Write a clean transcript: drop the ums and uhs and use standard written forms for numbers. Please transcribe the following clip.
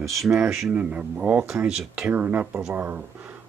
The smashing and all kinds of tearing up of our